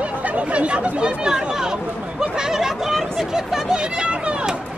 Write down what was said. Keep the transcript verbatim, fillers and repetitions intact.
Kimse bu feryatı duymuyor mu? Bu feryatlarımızı kimse duymuyor mu?